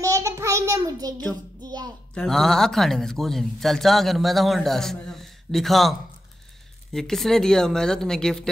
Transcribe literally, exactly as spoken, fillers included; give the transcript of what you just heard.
मेरे भाई ने मुझे गिफ्ट दिया है। हाँ हाँ खाने में कुछ नहीं। चल चाह के मैं तो हुन दस दिखा, ये किसने दिया मैं तो तुम्हें गिफ्ट?